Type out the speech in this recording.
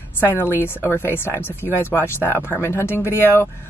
Sign the lease over FaceTime. So if you guys watched that apartment hunting video,